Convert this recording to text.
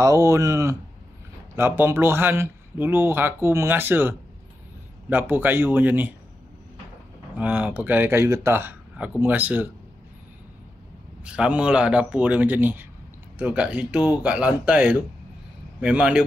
Tahun 80-an dulu aku merasa dapur kayu macam ni. Pakai kayu getah. Aku merasa samalah dapur dia macam ni. Tu kat situ, kat lantai tu memang dia.